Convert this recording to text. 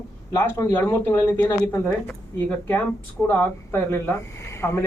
Last ಒಂದು 2-3 ತಿಂಗಳಲ್ಲಿ ಏನಾಗಿತ್ತಂದರೆ, ಈಗ ಕ್ಯಾಂಪ್ಸ್ ಕೂಡ ಆಗ್ತಾ ಇರಲಿಲ್ಲ. ಆಮೇಲೆ.